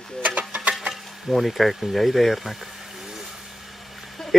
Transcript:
Mónikáék mindjárt ideérnek.